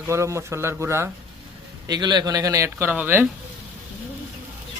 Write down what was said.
গরম মশলার গুঁড়া, এগুলো এখন এখানে অ্যাড করা হবে।